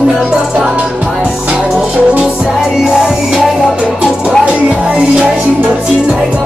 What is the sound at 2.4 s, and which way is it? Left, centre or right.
Music, centre.